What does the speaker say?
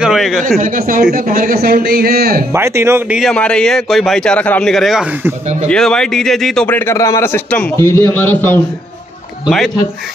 करो एक। घर का साउंड है, बाहर का साउंड नहीं है। भाई तीनों डीजे हमारे ही है, कोई भाईचारा खराब नहीं करेगा। ये तो भाई डीजे जी तो ऑपरेट कर रहा है हमारा सिस्टम। डीजे हमारा साउंड भाई।